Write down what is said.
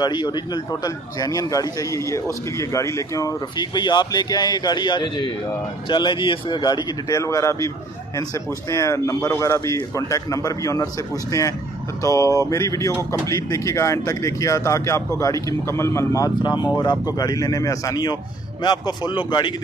गाड़ी original total genuine गाड़ी चाहिए, ये उसके लिए गाड़ी लेके आऊँ। रफ़ीक भाई आप लेके आए ये गाड़ी आज? जी। चलें जी, इस गाड़ी की डिटेल वगैरह भी इनसे पूछते हैं, नंबर वगैरह भी, कॉन्टैक्ट नंबर भी ऑनर से पूछते हैं। तो मेरी वीडियो को कंप्लीट देखिएगा, एंड तक देखिएगा, ताकि आपको गाड़ी की मुकम्मल मालूमात फराहम हो और आपको गाड़ी लेने में आसानी हो। मैं आपको फुल लुक गाड़ी की।